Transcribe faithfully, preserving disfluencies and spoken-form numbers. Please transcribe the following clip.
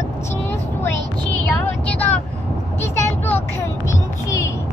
清水去，然后就到第三座垦丁去。